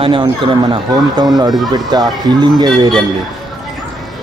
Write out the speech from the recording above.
అని అనుకునే మన హోమ్ టౌన్లో అడుగు పెడితే ఆ ఫీలింగే వేరండి.